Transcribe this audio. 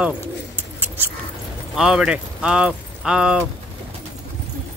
आओ बेटे, आओ आओ।